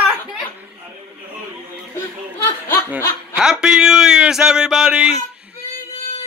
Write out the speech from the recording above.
Happy New Year's, everybody!